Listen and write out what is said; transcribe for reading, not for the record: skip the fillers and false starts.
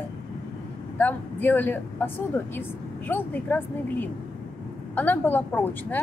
Там делали посуду из желтой и красной глины. Она была прочная.